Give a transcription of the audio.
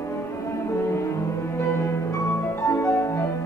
(no speech)